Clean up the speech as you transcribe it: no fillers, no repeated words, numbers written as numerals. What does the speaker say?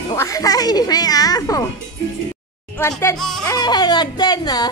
ว้ายไม่เอา วันเต้นเอ้ยวันเต้นเหรอ?